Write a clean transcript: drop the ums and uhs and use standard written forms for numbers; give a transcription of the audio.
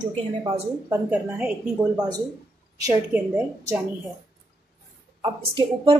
जो कि हमें बाजू बंद करना है, इतनी गोल बाजू शर्ट के अंदर जानी है। अब इसके ऊपर।